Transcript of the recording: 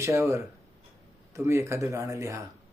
विषयावर तुम्ही एखादं गाणं लिहा.